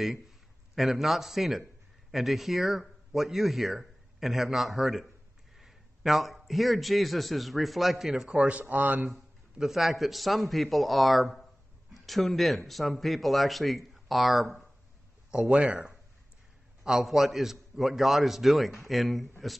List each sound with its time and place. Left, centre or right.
0.7 s a man's voice: centre
8.4 s speech: right
9.1 s a man's voice: centre
15.3 s speech: centre
16.8 s a man's voice: centre